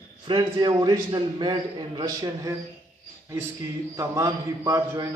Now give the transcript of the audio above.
Friends, ये original made in Russian है। इसकी तमाम ही पार्ट जो है।